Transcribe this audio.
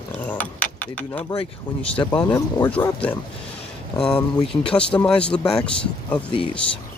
They do not break when you step on them or drop them. We can customize the backs of these.